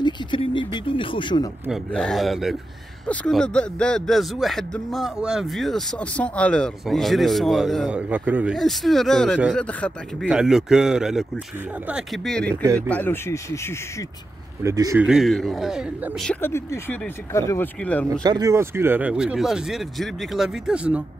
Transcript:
كيتريني بدون خشونة. الله يرضيك. Parce que داز واحد ما un vieux 100 à l'heure يجري 100 à l'heure. Va crever. C'est une erreur، هذا خطأ كبير. تاع le cœur، على كل شيء. خطأ كبير، يمكن يقع له شي chute. ولا déchirure ولا شي. لا، ماشي قضية déchirure، c'est cardiovasculaire. Cardiovasculaire، oui. Parce que l'âge ديالك تجري بديك la vitesse، non.